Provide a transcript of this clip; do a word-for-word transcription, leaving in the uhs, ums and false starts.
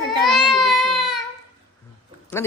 看干粮他也不吃。那你。